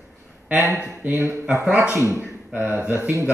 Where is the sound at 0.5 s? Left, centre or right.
Right.